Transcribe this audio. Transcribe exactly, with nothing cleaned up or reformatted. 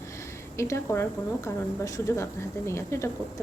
এটা করার কোনো কারণ বা সুযোগ আপনার হাতে নেই। আপনি এটা করতে।